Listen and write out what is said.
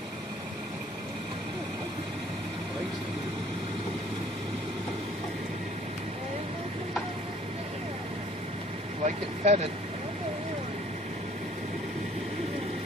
Likes it. Like it petted.